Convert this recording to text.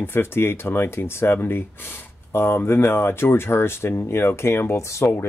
1958 till 1970. Then George Hearst and, you know, Campbell sold